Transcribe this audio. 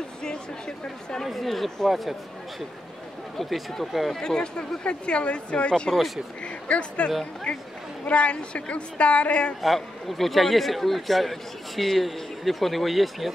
Здесь вообще концерт. Ну, здесь же платят. Шик. Тут если только кто Конечно, бы хотелось очень. Попросит. Как раньше, как старые. А у тебя есть, у тебя телефон его есть, нет?